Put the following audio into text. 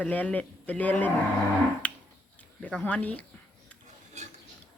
ไปเล่นเล่น เดี๋ยวก็ฮ้อนอีก